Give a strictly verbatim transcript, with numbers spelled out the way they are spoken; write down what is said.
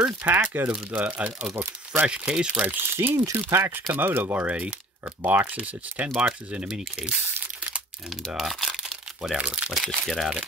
Third pack out of the uh, of a fresh case where I've seen two packs come out of already, or boxes. It's ten boxes in a mini case, and uh, whatever. Let's just get at it.